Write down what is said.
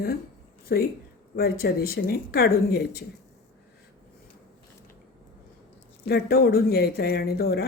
सुई वरच्या दिशेने काढून घ्यायची, घट्ट ओढून घ्यायचा आहे आणि दोरा.